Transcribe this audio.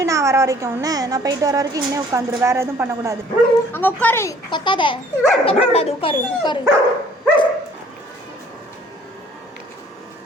நான் வர வரைக்கும் ஒன்று, நான் போயிட்டு வர வரைக்கும் இங்கே உட்காந்துரு, வேற எதுவும் பண்ணக்கூடாது. அங்கே உட்காரு, கத்தாத, கத்தக்கூடாது, உட்காரு உட்காரு.